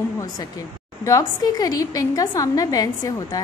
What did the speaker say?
हो सके। डॉक्स के करीब इनका सामना बेंच से होता है।